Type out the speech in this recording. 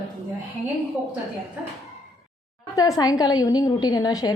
ಹೆಂಗೆ ಹೆಂಗೆ ಹೋಗ್ತತಿ ಅಂತ. ಮತ್ತು ಸಾಯಂಕಾಲ ಈವ್ನಿಂಗ್ ರೂಟೀನನ್ನು ಶೇರ್.